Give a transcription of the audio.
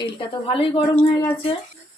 তেলটা তো ভালোই গরম হয়ে গেছে।